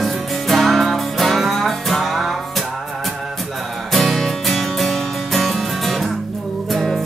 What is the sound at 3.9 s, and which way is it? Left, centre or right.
Music, centre.